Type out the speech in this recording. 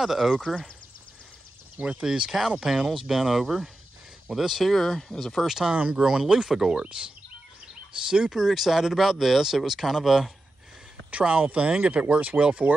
The okra with these cattle panels bent over. Well, this here is the first time growing Luffa gourds. Super excited about this. It was kind of a trial thing. If it works well for